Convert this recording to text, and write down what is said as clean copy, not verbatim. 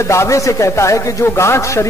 दावे से कहता है कि जो गांठ शरीर।